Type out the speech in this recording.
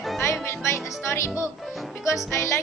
I will buy a storybook because I like.